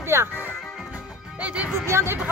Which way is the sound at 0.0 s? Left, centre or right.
Right.